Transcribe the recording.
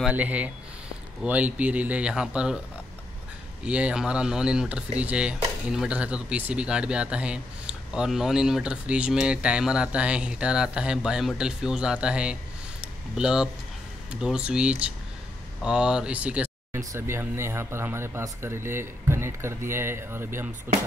वाले हैं OLP relay. यहाँ पर ये हमारा non inverter fridge है, इन्वर्टर है तो PCB card भी आता है। और non inverter fridge में टाइमर आता है, हीटर आता है, बायोमेटल फ्यूज़ आता है, bulb, door switch और इसी के सभी हमने यहाँ पर हमारे पास का रिले कनेक्ट कर दिया है। और अभी हम इसको।